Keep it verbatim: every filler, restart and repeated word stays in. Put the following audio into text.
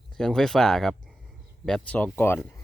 เครื่องไฟฟ้าครับ แบตสองก้อน